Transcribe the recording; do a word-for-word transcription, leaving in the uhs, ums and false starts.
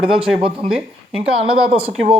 విడుదల చేయబోతుంది. ఇంకా అన్నదాత సుఖీభవ.